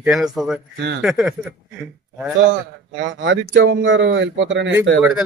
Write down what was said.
ఏమిస్తుంది? So Aditya ఓం గారు వెళ్ళిపోతారని.